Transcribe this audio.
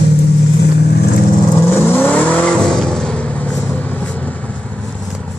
(no speech)